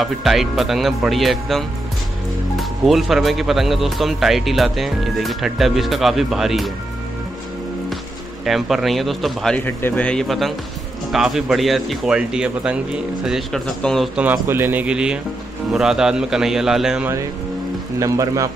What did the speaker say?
काफ़ी टाइट पतंग है, बढ़िया एकदम गोल फर्मे की पतंग है दोस्तों, हम टाइट ही लाते हैं। ये देखिए ठड्डा भी इसका काफ़ी भारी है, टेम्पर नहीं है दोस्तों, भारी ठड्डे पे है ये पतंग। काफ़ी बढ़िया इसकी क्वालिटी है पतंग की। सजेस्ट कर सकता हूँ दोस्तों मैं आपको लेने के लिए। मुरादाबाद में कन्हैया लाल है हमारे, नंबर मैं आपको।